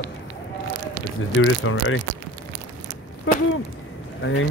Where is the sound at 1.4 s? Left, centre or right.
Left.